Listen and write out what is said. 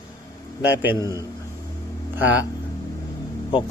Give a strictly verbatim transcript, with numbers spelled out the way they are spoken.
ได้เป็น พระ